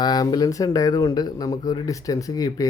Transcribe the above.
Ambulance ഉണ്ടായതുകൊണ്ട് നമുക്കൊരു distance keep.